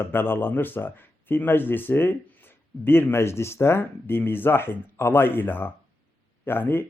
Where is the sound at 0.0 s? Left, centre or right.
Left.